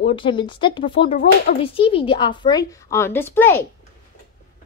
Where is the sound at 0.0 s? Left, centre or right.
Centre.